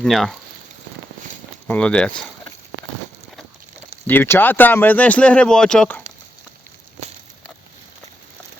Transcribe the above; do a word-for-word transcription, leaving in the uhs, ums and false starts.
Дня. Молодець. Дівчата, ми знайшли грибочок.